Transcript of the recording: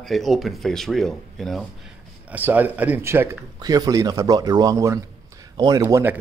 a open face reel, you know. So I didn't check carefully enough. I brought the wrong one. I wanted the one that